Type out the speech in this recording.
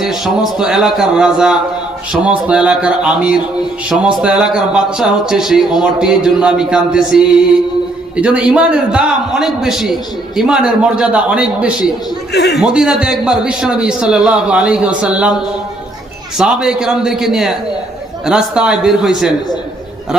সমস্ত এলাকার রাজা, সমস্ত এলাকার আমির, সমস্ত এলাকার বাদশা হচ্ছে সেই ওমরটি, এই জন্য আমি কাঁদতেছি। এই জন্য ইমানের দাম অনেক বেশি, ইমানের মর্যাদা অনেক বেশি। মদিনাতে একবার বিশ্বনবী সাল্লাল্লাহু আলাইহি ওয়াসাল্লাম সাহাবায়ে কেরামদেরকে নিয়ে রাস্তায় বের হয়েছেন।